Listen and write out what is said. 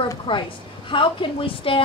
Of Christ. How can we stand?